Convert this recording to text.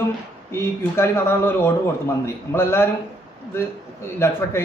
ഈ യൂക്കാലി നടാനുള്ള ഒരു ഓർഡർ കൊടുത്തു മന്ത്രി. നമ്മളെല്ലാവരും ഇത് ലെറ്ററൊക്കെ.